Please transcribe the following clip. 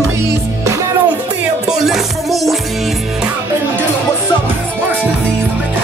And I don't fear bullets from Uzis. I've been dealing with something that's worse disease.